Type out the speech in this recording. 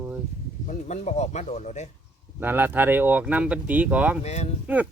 ย มันบ่ออกมาโดนแล้วเด้ นั่นละถ้าได้ออกนำเป็นตีกอง แม่น